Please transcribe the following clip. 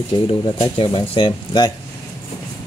Chữ Duratec cho bạn xem đây.